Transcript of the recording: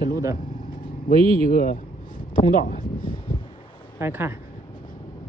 路的唯一一个通道。来看。